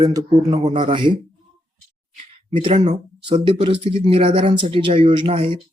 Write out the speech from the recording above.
पूर्ण होणार आहे. मित्रांनो, सद्य परिस्थितीत निराधारांसाठी ज्या योजना आहेत.